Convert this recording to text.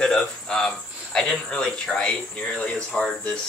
Could have. I didn't really try nearly as hard this